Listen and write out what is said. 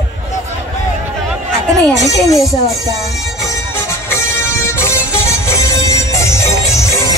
అక్క నీ వెనకేం చేసావు అక్క?